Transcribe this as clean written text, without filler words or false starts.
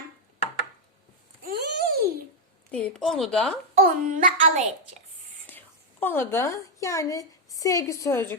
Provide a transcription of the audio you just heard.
Deyip onu da Onunla alay edeceğiz. Ona da yani sevgi sözcük.